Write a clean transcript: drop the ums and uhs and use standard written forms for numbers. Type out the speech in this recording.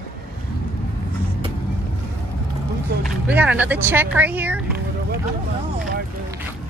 We got another check right here.